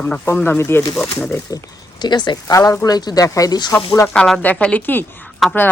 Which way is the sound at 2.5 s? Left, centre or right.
Left.